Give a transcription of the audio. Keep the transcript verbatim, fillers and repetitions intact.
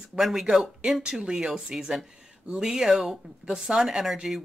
When we go into Leo season, Leo, the sun energy